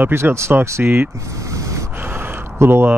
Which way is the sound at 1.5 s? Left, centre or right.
Right.